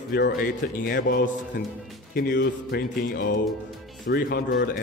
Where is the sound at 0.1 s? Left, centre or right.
Left.